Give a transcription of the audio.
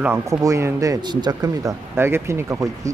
별로 안 커 보이는데 진짜 큽니다. 날개 피니까 거의